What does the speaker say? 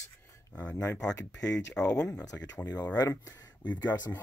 9 pocket page album. That's like a $20 item. We've got some